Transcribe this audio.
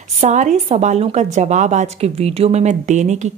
सारे सवालों का जवाब आज के वीडियो में मैं देने की